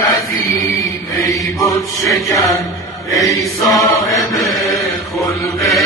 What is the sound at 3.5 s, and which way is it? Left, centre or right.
Chant, centre.